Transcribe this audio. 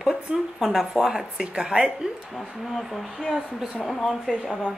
Putzen. Von davor hat es sich gehalten. Nur so hier ist ein bisschen unordentlich, aber